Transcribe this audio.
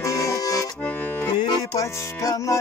Перепачкана.